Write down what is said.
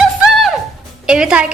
Evet.